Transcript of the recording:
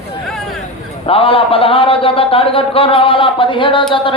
రావాలా. 16వ జత కాడి కట్టుకొని రావాలా. 17వ జత.